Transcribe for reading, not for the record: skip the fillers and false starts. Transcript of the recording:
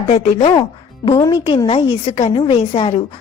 పద్ధతిలో భూమి కింద ఇసుకను వేశారు.